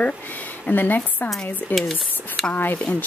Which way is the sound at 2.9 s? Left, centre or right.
Left.